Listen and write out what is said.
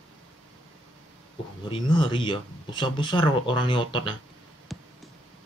Ngeri-ngeri ya. Besar-besar orang ini ototnya.